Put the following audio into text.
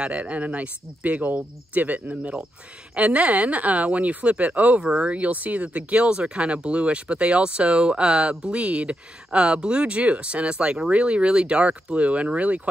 At it, and a nice big old divot in the middle. And then when you flip it over, you'll see that the gills are kind of bluish, but they also bleed blue juice, and it's like really, really dark blue and really quite